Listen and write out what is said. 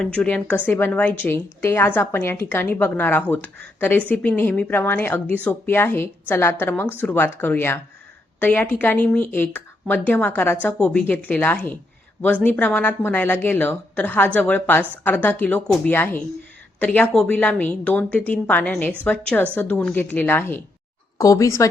Manchurian कसे बनवायचे ते आज आपण या ठिकाणी बघणार आहोत. तर रेसिपी नेहमीप्रमाणे अगदी सोपी आहे. चला तर मग सुरुवात करूया. तर या ठिकाणी मी एक मध्यम आकाराचा कोबी घेतलेला आहे. वजनी प्रमाणात म्हणायला गेलं तर हा जवळपास अर्धा किलो कोबी आहे. तर या कोबीला मी 2 ते 3 पाण्याने स्वच्छ असं धुवून घेतलेलं आहे. कोबी स्वच्छ.